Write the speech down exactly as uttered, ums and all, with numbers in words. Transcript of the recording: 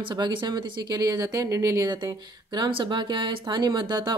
सभा की सहमति से क्या लिया जाते हैं, निर्णय लिए जाते हैं। ग्राम सभा क्या है, स्थानीय मतदाता।